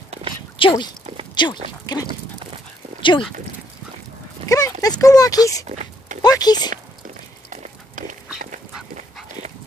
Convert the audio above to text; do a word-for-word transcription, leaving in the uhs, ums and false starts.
Joey, Joey, come on. Joey, come on, let's go walkies. Walkies.